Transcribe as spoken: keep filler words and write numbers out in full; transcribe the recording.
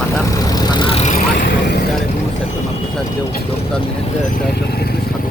থানার first officer এবং section officer যে উদ্যোগটা নিয়েছে, এটা হচ্ছে খুবই সাধু।